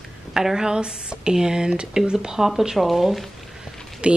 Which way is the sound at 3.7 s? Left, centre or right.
Centre.